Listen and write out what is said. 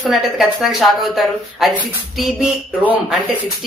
చూసుకున్నట్టయితే ఖచ్చితంగా షాక్ అవుతారు. అది 6 TB Rome, అంటే 6